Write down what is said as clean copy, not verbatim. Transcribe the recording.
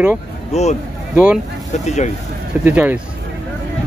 2 2 47. 47.